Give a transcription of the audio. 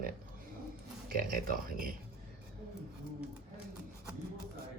เนี่ย แกะไงต่ออย่างงี้